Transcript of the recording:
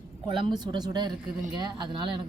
குழம்பு சுட சுட இருக்குதுங்க. அதனால எனக்கு.